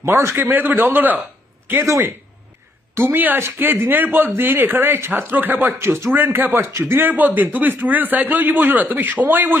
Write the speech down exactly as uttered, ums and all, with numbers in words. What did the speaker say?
মানুষকে মেরে তুমি দ্বন্দ্ব দাও। কে তুমি? তুমি আজকে দিনের পর দিন এখানে ছাত্র খেপাচ্ছ, স্টুডেন্ট খেপাচ্ছ দিনের পর দিন। তুমি স্টুডেন্ট সাইকোলজি বোঝো না, তুমি সময় বোঝো।